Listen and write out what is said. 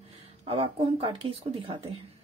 अब आपको हम काट के इसको दिखाते हैं।